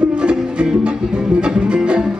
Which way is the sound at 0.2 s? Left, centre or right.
Right.